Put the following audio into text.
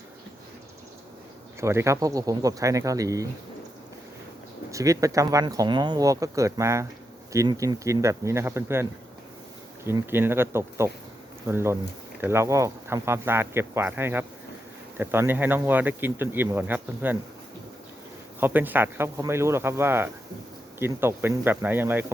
สวัสดีครับพบกับผมกบไทยในเกาหลี ชีวิตประจำวันของน้องวัวก็เกิดมากินกินกินแบบนี้นะครับเพื่อนๆ กินกินแล้วก็ตกตกหล่นหล่นแต่เราก็ทำความสะอาดเก็บกวาดให้ครับ แต่ตอนนี้ให้น้องวัวได้กินจนอิ่มก่อนครับเพื่อนๆเขาเป็นสัตว์ครับเขาไม่รู้หรอกครับว่า กินตกเป็นแบบไหนอย่างไร